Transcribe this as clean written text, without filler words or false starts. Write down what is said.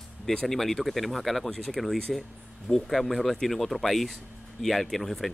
De ese animalito que tenemos acá en la conciencia que nos dice busca un mejor destino en otro país y al que nos enfrentamos.